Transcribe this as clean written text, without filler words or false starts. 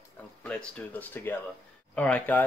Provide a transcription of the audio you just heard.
And let's do this together. Alright guys.